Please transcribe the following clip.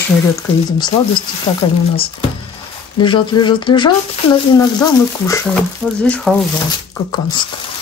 Очень редко едим сладости, так они у нас лежат, лежат, лежат, но иногда мы кушаем. Вот здесь халва кокандская.